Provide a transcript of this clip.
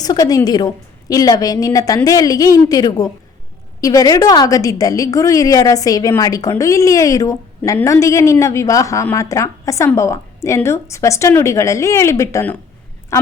ಸುಖದಿಂದಿರು, ಇಲ್ಲವೇ ನಿನ್ನ ತಂದೆಯಲ್ಲಿಗೆ ಹಿಂತಿರುಗು. ಇವೆರಡೂ ಆಗದಿದ್ದಲ್ಲಿ ಗುರು ಹಿರಿಯರ ಸೇವೆ ಮಾಡಿಕೊಂಡು ಇಲ್ಲಿಯೇ ಇರು. ನನ್ನೊಂದಿಗೆ ನಿನ್ನ ವಿವಾಹ ಮಾತ್ರ ಅಸಂಭವ ಎಂದು ಸ್ಪಷ್ಟ ನುಡಿಗಳಲ್ಲಿ ಹೇಳಿಬಿಟ್ಟನು.